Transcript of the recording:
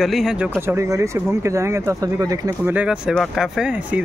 गली है जो कचौड़ी गली से घूम के जाएंगे तो आप सभी को देखने को मिलेगा सेवा कैफ़े। इसी।